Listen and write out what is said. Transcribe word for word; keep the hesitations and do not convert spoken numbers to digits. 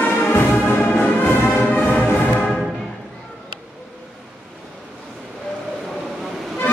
(no speech)